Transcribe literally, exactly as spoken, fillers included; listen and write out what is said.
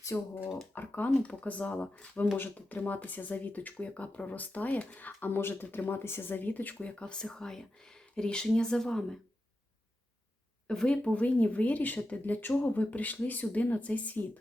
Цього аркану показала, ви можете триматися за віточку, яка проростає, а можете триматися за віточку, яка всихає. Рішення за вами. Ви повинні вирішити, для чого ви прийшли сюди, на цей світ.